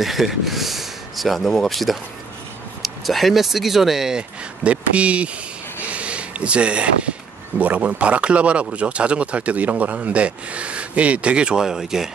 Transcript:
자, 넘어갑시다. 자, 헬멧 쓰기 전에 내피 이제 뭐라고 하면 바라클라바라 부르죠. 자전거 탈 때도 이런 걸 하는데 이게 되게 좋아요. 이게.